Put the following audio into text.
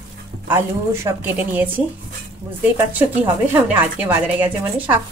আলু সব কেটে নিয়েছি। বুঝতেই পারছো কি হবে, মানে আজকে বাজারে গেছে মানে শাক।